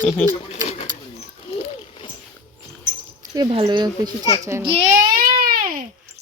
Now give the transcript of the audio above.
এ ভালোই, বেশি চেঁচায় না।